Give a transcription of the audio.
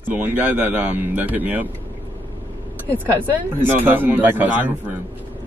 The one guy that hit me up. His cousin? No, His cousin that one My cousin? photographer.